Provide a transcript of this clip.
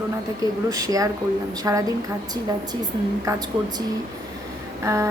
না থাকে এগুলো শেয়ার করলাম। সারাদিন খাচ্ছি দাচ্ছি, কাজ করছি।